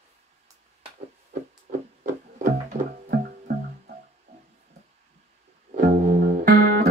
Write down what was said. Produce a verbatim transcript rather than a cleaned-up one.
(no speech)